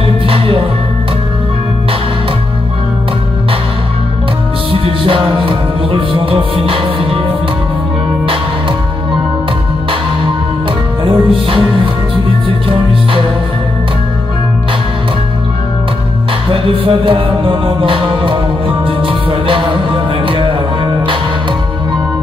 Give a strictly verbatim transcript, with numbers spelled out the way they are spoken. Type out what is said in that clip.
Le pire. Et si déjà nous rêvions d'en finir, finir, finir. À l'origine, tout n'était qu'un mystère. Pas de fada, non, non, non, non, non, d'intifada, la guerre.